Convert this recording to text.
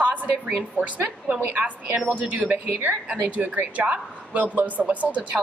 Positive reinforcement. When we ask the animal to do a behavior and they do a great job, Will blows the whistle to tell